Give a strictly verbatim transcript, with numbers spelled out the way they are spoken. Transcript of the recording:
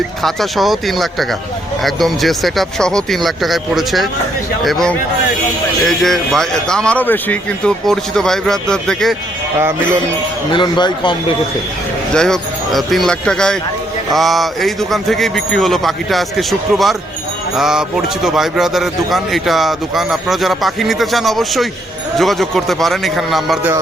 খাঁচা সহ তিন লাখ টাকা, একদম যে সেট আপ সহ তিন লাখ টাকায় পড়েছে। এবং এই যে ভাই, দাম আরও বেশি, কিন্তু পরিচিত ভাই ব্রাদার থেকে আহ, মিলন মিলন ভাই কম রেখেছে। যাই হোক, আহ, তিন লাখ টাকায় আহ, এই দোকান থেকেই বিক্রি হলো পাখিটা আজকে শুক্রবার। আহ, পরিচিত ভাই ব্রাদারের দোকান এটা দোকান। আপনারা যারা পাখি নিতে চান অবশ্যই যোগাযোগ করতে পারেন, এখানে নাম্বার দেওয়া।